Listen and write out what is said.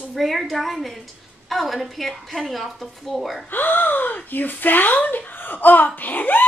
Rare diamond. Oh, and a penny off the floor. You found a penny?